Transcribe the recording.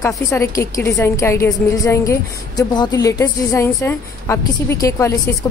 काफ़ी सारे केक के डिज़ाइन के आइडियाज़ मिल जाएंगे जो बहुत ही लेटेस्ट डिज़ाइंस हैं। आप किसी भी केक वाले से इसको।